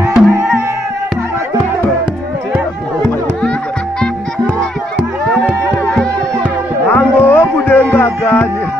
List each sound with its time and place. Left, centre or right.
0.1 s music: centre
6.9 s music: left